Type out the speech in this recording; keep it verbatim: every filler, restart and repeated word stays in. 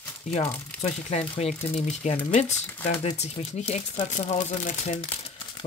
Ja, solche kleinen Projekte nehme ich gerne mit. Da setze ich mich nicht extra zu Hause mit hin.